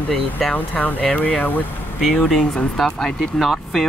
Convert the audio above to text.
The downtown area with buildings and stuff, I did not film.